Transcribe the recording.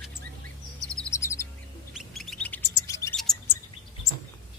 (no speech)